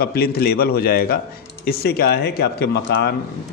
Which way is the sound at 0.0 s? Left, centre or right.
Left.